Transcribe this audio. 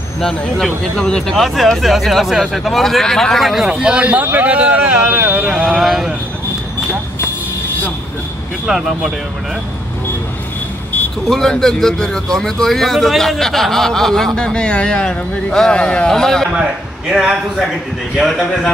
ના ના, એટલા બધા ટકા હશે હશે હશે હશે હશે. તમારું જે માપે કાઢો. અરે અરે અરે અરે, એકદમ મજા. કેટલા લાંબા ટાઈમે મળે? તું લંડન જતો રહ્યો તો અમે તો અહીંયા જ હતા. લંડન નહીં, અહીંયા અમેરિકા અહીંયા. એને હાથ ઊંચા કરી દીધા કે હવે તમે.